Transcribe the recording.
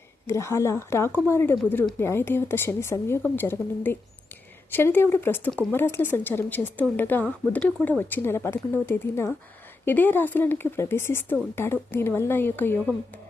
గ్రహాల రాకుమారుడు బుధుడు న్యాయదేవత శని సంయోగం జరగనుంది. శనిదేవుడు ప్రస్తుతం కుంభరాశిలో సంచారం చేస్తూ ఉండగా బుధుడు కూడా వచ్చే నెల 11వ తేదీన ఇదే రాశిలోనికి ప్రవేశిస్తూ ఉంటాడు. దీనివల్ల ఈ యొక్క యోగం.